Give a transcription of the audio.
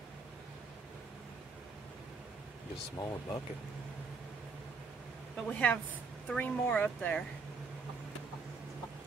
Get a smaller bucket. But we have 3 more up there.